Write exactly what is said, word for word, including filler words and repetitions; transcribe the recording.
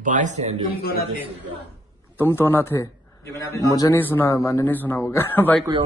Bystanders तुम तो ना थे। तुम तो ना थे। मुझे नहीं सुना, मैंने नहीं सुना होगा भाई कोई।